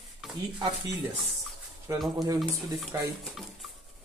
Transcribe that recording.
E a pilhas, para não correr o risco de ficar aí.